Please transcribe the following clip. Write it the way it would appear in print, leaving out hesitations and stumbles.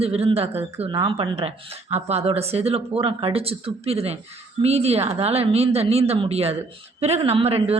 விருந்தாக்கிறதுக்கு நான் பண்ணுறேன். அப்போ அதோட செதிலை பூரா கடித்து துப்பிடுதேன். மீதி அதால் நீந்த முடியாது. பிறகு நம்ம ரெண்டு பேரும்.